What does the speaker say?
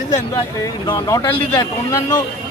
Not only that, অন্যান্য।